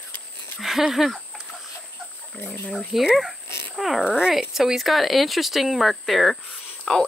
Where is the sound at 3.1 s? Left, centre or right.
Centre.